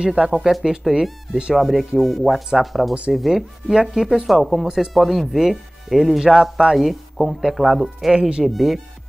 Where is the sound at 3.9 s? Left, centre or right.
Centre.